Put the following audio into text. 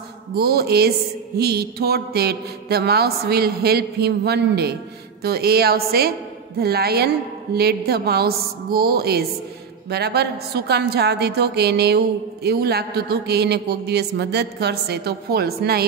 Go as he thought that the mouse will help him one day. તો એ આવશે, the lion let the mouse go as, બરાબર? શું કામ જવા દીધો? કે એને એવું લાગતું હતું કે એને કોઈક દિવસ મદદ કરશે. તો ફોલ્સ ના.